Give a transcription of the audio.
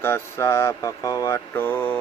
Tassa bhagavato